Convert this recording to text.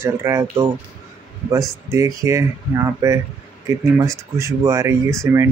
चल रहा है तो बस देखिए यहाँ पे कितनी मस्त खुशबू आ रही है सीमेंट।